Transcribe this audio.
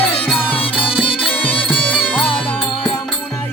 ஆதாரமுன.